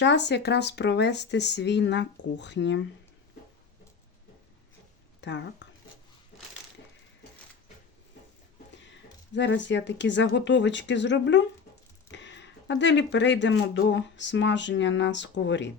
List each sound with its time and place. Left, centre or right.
0.0 s speech: left
5.2 s speech: left
9.3 s speech: left